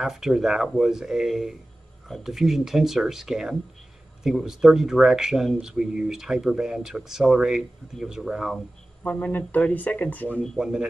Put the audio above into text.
After that was a diffusion tensor scan. I think it was 30 directions. We used Hyperband to accelerate. I think it was around 1 minute 30 seconds. 1 minute.